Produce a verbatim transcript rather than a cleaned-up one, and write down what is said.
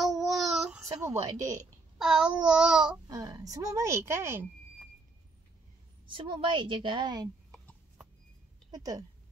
Allah. Siapa buat adik? Allah. Ha, semua baik kan? Semua baik je kan? Betul?